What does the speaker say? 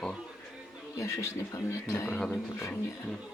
Я щось не пам'ятаю. Не пригадуєте того? Ні. Ні.